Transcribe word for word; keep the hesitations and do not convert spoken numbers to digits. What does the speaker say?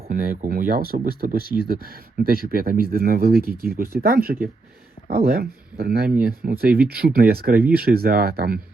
На якому я особисто досі їздив. Не те, щоб я там їздив на великій кількості танчиків, але принаймні, ну, цей відчутно яскравіший за там.